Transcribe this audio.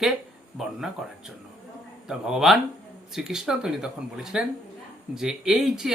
বর্ণনা করার জন্য। তো ভগবান শ্রীকৃষ্ণ তিনি তখন বলেছিলেন যে এই যে